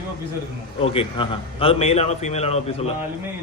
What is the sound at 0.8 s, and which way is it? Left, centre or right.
A man's voice, centre.